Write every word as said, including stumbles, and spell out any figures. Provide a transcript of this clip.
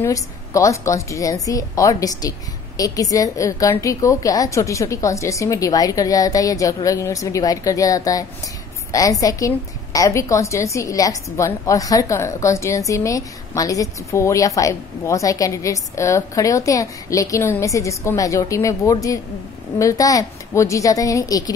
Units called constituency or district. एक किसी country को क्या छोटी छोटी कॉन्स्टिट्यूंसी में डिवाइड कर दिया जाता है या जियोग्राफिकल यूनिट्स में डिवाइड कर दिया जाता है। And second, every constituency elects one, और हर कॉन्स्टिट्यूंसी में मान लीजिए फोर या फाइव बहुत सारे कैंडिडेट्स खड़े होते हैं, लेकिन उनमें से जिसको मेजोरिटी में वोट मिलता है वो जीत जाता है, यानी एक ही।